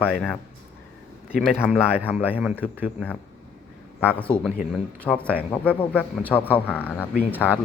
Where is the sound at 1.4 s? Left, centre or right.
Centre.